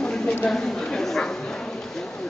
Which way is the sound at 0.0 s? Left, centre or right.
Centre.